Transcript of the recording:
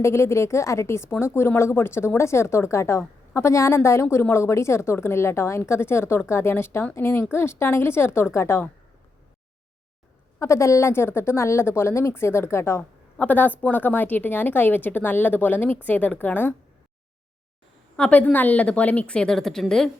ഉണ്ടെങ്കിൽ ഇതിലേക്ക് അര ടീസ്പൂണ് കുരുമുളക് പൊടിച്ചതും കൂടെ ചേർത്ത് കൊടുക്കാം കേട്ടോ. അപ്പോൾ ഞാൻ എന്തായാലും കുരുമുളക് പൊടി ചേർത്ത് കൊടുക്കുന്നില്ല കേട്ടോ. എനിക്കത് ചേർത്ത് കൊടുക്കാതെയാണ് ഇഷ്ടം. ഇനി നിങ്ങൾക്ക് ഇഷ്ടമാണെങ്കിൽ ചേർത്ത് കൊടുക്കാം കേട്ടോ. അപ്പോൾ ഇതെല്ലാം ചേർത്തിട്ട് നല്ലതുപോലെ ഒന്ന് മിക്സ് ചെയ്തെടുക്കാം കേട്ടോ. അപ്പോൾ ഇതാ സ്പൂണൊക്കെ മാറ്റിയിട്ട് ഞാൻ കൈ വെച്ചിട്ട് നല്ലതുപോലെ ഒന്ന് മിക്സ് ചെയ്തെടുക്കുകയാണ്. അപ്പോൾ ഇത് നല്ലതുപോലെ മിക്സ് ചെയ്തെടുത്തിട്ടുണ്ട്.